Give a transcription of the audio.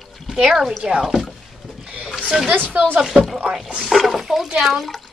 There we go. So this fills up the ice. So hold down.